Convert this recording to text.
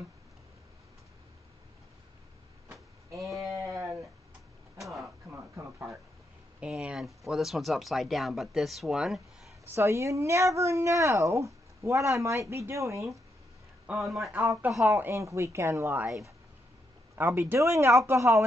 And, oh, come on, come apart. And, well, this one's upside down, but this one. So you never know what I might be doing on my Alcohol Ink Weekend Live. I'll be doing alcohol